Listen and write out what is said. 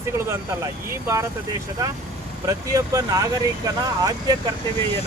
ಅಂತಲ್ಲ, ಈ ಭಾರತ ದೇಶದ ಪ್ರತಿಯೊಬ್ಬ ನಾಗರಿಕನ ಆದ್ಯ ಕರ್ತವ್ಯ.